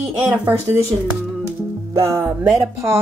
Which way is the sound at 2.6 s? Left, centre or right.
Right.